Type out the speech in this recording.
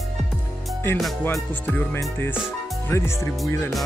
en la cual posteriormente es redistribuida el